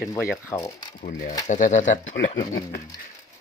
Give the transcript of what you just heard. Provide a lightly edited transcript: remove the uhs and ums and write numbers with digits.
จนบ่อยากเข้า พูดแล้วแต่พูดแล้ว